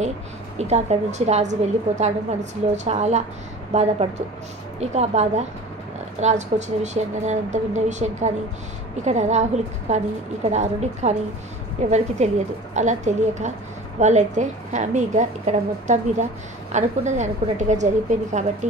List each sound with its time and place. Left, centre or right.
0.6 s a woman's voice: right